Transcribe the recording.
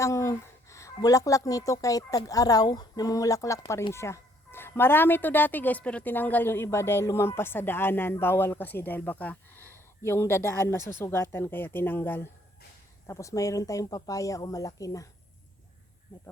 Ang bulaklak nito kahit tag-araw, namumulaklak pa rin siya. Marami to dati guys, pero tinanggal yung iba dahil lumampas sa daanan. Bawal kasi dahil baka yung dadaan masusugatan kaya tinanggal. Tapos mayroon tayong papaya o malaki na. May